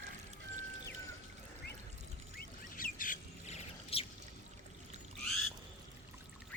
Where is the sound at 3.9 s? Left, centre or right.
Left.